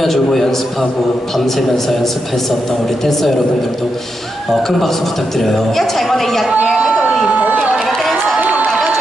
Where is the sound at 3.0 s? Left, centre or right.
Centre.